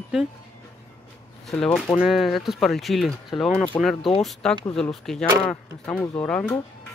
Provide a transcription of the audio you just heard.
Se le va a poner, esto es para el chile, se le van a poner dos tacos de los que ya estamos dorando.